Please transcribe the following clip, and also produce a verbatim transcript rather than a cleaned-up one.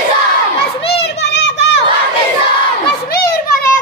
कश्मीर बनेगा, कश्मीर बनेगा।